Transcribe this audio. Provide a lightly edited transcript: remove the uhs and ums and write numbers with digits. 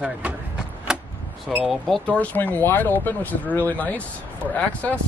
Side here. So both doors swing wide open, which is really nice for access.